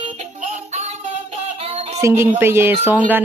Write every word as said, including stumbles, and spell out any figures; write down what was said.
Singing पे ये song गाने।